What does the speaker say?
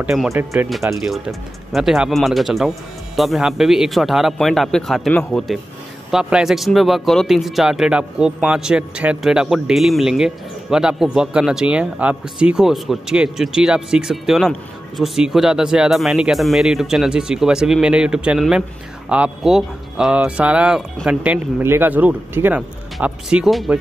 मोटे मोटे ट्रेड निकाल लिए होते। मैं तो यहाँ पर मान कर चल रहा हूँ। तो आप यहाँ पे भी 118 पॉइंट आपके खाते में होते। तो आप प्राइस एक्शन पे वर्क करो, 3 से 4 ट्रेड आपको, 5 या 6 ट्रेड आपको डेली मिलेंगे। बट आपको वर्क करना चाहिए, आप सीखो उसको, ठीक है। जो चीज़ आप सीख सकते हो ना उसको सीखो ज़्यादा से ज़्यादा। मैं नहीं कहता मेरे यूट्यूब चैनल से सीखो, वैसे भी मेरे यूट्यूब चैनल में आपको सारा कंटेंट मिलेगा ज़रूर, ठीक है ना। आप सीखो।